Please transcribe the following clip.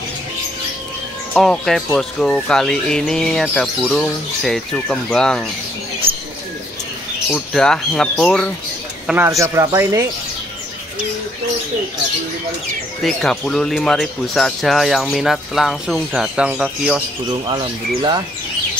Oke bosku, kali ini ada burung decu kembang. Udah ngepur. Kena harga berapa ini? 35.000 saja. Yang minat langsung datang ke kios burung Alhamdulillah.